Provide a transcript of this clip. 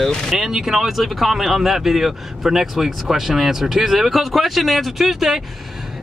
And you can always leave a comment on that video for next week's Question and Answer Tuesday, because Question and Answer Tuesday